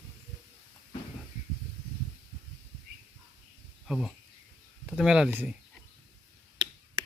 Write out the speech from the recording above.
হবো, তাতে মেলা দিছি।